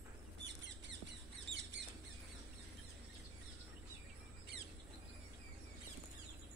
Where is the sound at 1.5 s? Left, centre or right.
Right.